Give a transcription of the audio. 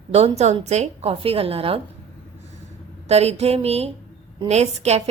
2 चमचे कॉफी घालणार आहोत. तर इथे मी नेसकॅफे.